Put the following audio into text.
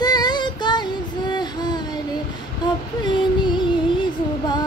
का इज़हार अपनी ज़ुबान।